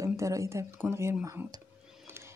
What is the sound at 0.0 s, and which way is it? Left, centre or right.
Speech, right.